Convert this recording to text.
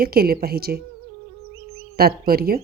केले पाहिजे. तात्पर्य.